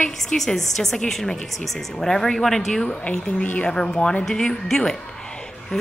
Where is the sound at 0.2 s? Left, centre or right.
Centre.